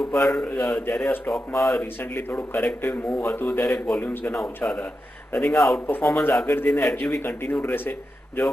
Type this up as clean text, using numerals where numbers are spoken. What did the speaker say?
ઉપર જ્યારે આ સ્ટોકમાં રિસન્ટલી થોડું કરેક્ટિવ મૂવ હતું ત્યારે વોલ્યુમ્સ ઘણા ઓછા હતા. I think આ આઉટ પરફોર્મન્સ આગળ જઈને હજી બી કન્ટિન્યુડ રહેશે. જો.